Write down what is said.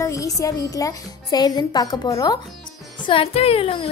ஈஸியாக வீட்டில் செய்கிறதுன்னு பார்க்க போகிறோம். ஸோ அடுத்த வீடியோவில்.